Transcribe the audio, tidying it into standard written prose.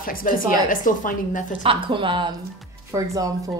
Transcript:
Flexibility, yeah, they're still finding their footing. Aquaman, for example.